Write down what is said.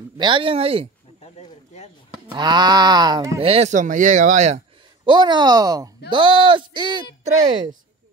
Vea bien ahí. Me están divirtiendo. Ah, eso me llega, vaya. 1, 2 y 3.